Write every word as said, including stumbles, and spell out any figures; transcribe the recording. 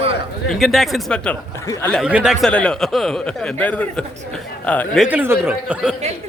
Income tax inspector അല്ല, income tax അല്ലല്ലോ, എന്തായിരുന്നു? ആ, വെഹിക്കിൾ ഇൻസ്പെക്ടറോ?